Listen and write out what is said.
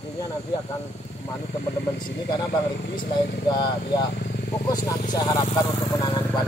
Nanti akan memandu teman-teman di sini karena Bang Riki selain juga dia fokus nanti saya harapkan untuk menangani.